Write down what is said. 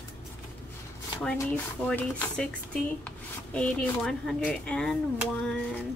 20, 40, 60, 80, 101.